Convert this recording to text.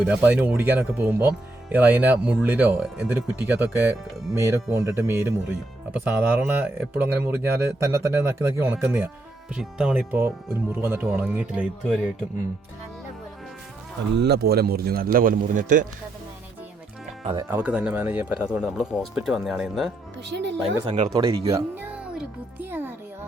അപ്പോൾ അതിനെ ഓടിക്കാനൊക്കെ പോകുമ്പോൾ ഈ റൈന മുള്ളിലോ എന്തെങ്കിലും കുറ്റിക്കകത്തൊക്കെ മേലൊക്കെ കൊണ്ടിട്ട് മേല് മുറിയും. അപ്പോൾ സാധാരണ എപ്പോഴും അങ്ങനെ മുറിഞ്ഞാൽ തന്നെ തന്നെ നക്കി നക്കി ഉണക്കുന്നതാണ്. പക്ഷെ ഇത്തവണ ഇപ്പോൾ ഒരു മുറിവ് വന്നിട്ട് ഉണങ്ങിയിട്ടില്ല ഇതുവരെയായിട്ടും. നല്ല പോലെ മുറിഞ്ഞു, നല്ല പോലെ മുറിഞ്ഞിട്ട്. അതെ, അവൾക്ക് തന്നെ മാനേജ് ചെയ്യാൻ പറ്റാത്തതുകൊണ്ട് നമ്മൾ ഹോസ്പിറ്റൽ വന്നതാണ് ഇന്ന്. ഭയങ്കര സങ്കടത്തോടെ ഇരിക്കുക. ഒരു ബുദ്ധിയാണെന്നറിയോ?